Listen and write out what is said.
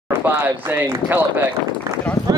5, Zane Kalapek.